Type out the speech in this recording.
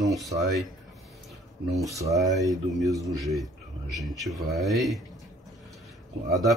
Não sai do mesmo jeito. A gente vai adaptando.